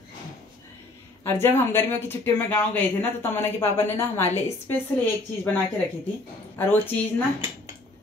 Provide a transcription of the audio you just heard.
और जब हम गर्मियों की छुट्टियों में गांव गए थे ना, तो तमन्ना के पापा ने ना हमारे लिए स्पेशल एक चीज़ बना के रखी थी, और वो चीज़ ना।